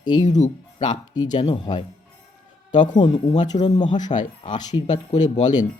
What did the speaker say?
এইরূপ প্রাপ্তি যেন হয়। তখন উমাচরণ মহাশয় আশীর্বাদ করে বলেন।